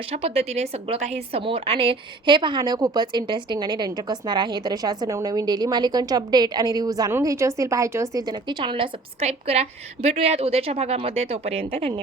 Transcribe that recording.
कशा पद्धतीने सगळं काही समोर आणेल हे पाहणं खूपच इंटरेस्टिंग आणि रंजक असणार आहे. तर अशाच नवनवीन डेली मालिकांचे अपडेट आणि रिव्ह्यू जाणून घ्यायचे असतील, पाहायचे असतील तर नक्की चॅनलला सबस्क्राईब करा. भेटूयात उद्याच्या भागामध्ये, तोपर्यंत धन्यवाद.